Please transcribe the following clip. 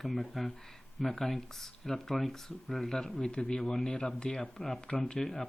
mechanics, electronics, welder with the 1 year of the apprentice.